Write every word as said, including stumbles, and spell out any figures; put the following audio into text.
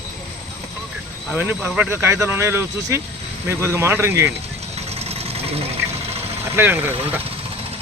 అవన్నీ పర్ఫెక్ట్గా కాగితాలు ఉన్నాయో లేవో చూసి మీరు కొద్దిగా మానిటరింగ్ చేయండి. అట్లాగే వెంకటరావు గారు, ఉంటా.